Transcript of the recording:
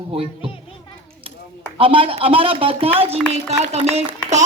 હોય તો અમારા બધા જ નેતા તમે.